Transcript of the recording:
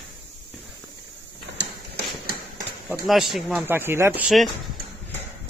Podnośnik mam taki lepszy.